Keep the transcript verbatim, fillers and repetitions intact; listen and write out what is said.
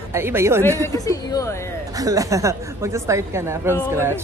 Ay, iba yun. Wait, kasi yun. Hala, magsa-start ka na from Oo, scratch.